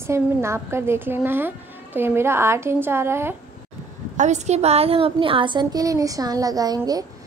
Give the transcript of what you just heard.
इसे हमें नाप कर देख लेना है। तो ये मेरा 8 इंच आ रहा है। अब इसके बाद हम अपने आसन के लिए निशान लगाएंगे।